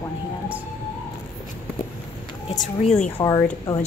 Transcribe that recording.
One hand. It's really hard. Oh, and